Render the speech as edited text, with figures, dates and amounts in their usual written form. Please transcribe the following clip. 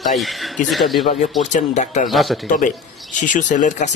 তাই কিছুটা বিপাকে পড়ছেন ডাক্তাররা। আচ্ছা, ঠিক। তবে শিশু ছেলের কাছে।